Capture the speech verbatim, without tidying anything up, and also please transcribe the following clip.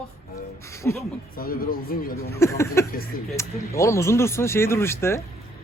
Olur mu? Sadece biraz uzun geliyor, onu tam direkt kestim. Kestim. Oğlum uzun dursun, şeyi durur işte.